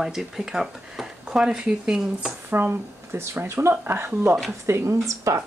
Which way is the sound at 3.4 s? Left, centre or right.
Right.